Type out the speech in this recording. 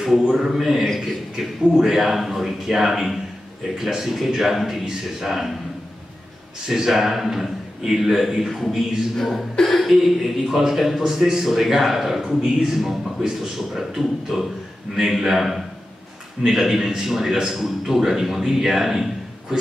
Forme che pure hanno richiami classicheggianti di Cézanne. Cézanne, il cubismo, e dico al tempo stesso legato al cubismo, ma questo soprattutto nella dimensione della scultura di Modigliani,